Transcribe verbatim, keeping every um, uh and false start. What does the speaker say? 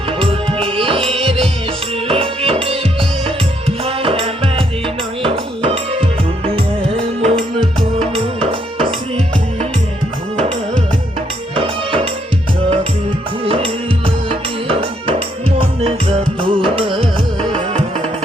বুকের সুখটুকু হারাবার নয়। তুমি এমন কোন স্মৃতি রেখো না, যা দেখে লাগে মনে যাত না।